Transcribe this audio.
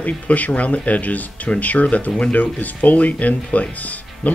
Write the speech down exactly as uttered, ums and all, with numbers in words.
Push around the edges to ensure that the window is fully in place.